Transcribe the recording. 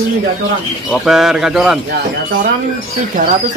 Ini gacoran. Loper gacoran. Ya, gacoran 300.